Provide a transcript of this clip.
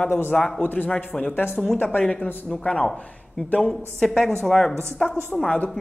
A usar outro smartphone. Eu testo muito aparelho aqui no canal. Então, você pega um celular, você está acostumado com